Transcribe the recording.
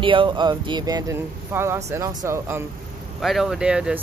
Video of the abandoned Farlots, and also right over there there's